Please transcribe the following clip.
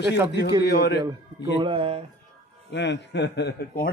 ये सब्जी के लिए और ये कोहड़ा है। कोहड़ा।